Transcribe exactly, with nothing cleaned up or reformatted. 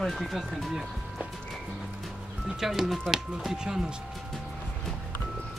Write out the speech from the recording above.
Tichayunas.